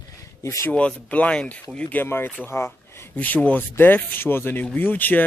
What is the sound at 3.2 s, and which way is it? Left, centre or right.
Speech, left.